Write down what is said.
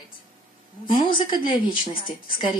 Музыка для вечности, скорее.